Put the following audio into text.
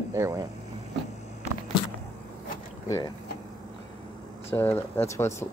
There it went. Yeah. So that's what's